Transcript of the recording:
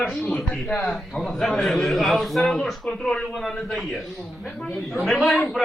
Маршруті. Закрили, а все одно ж контролю вона не дає. Ми маємо право.